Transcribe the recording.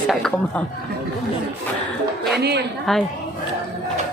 Ako, ma'am. Hi.